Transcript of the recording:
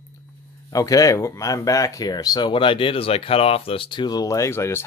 Okay, I'm back here. So what I did is I cut off those two little legs. I just